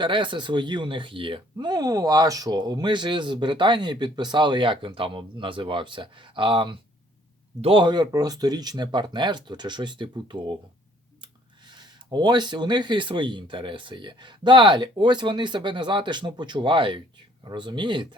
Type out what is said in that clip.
Інтереси свої у них є. Ну, а що? Ми ж із Британії підписали, як він там називався? Договір про сторічне партнерство чи щось типу того. Ось у них і свої інтереси є. Далі, ось вони себе незатишно почувають. Розумієте?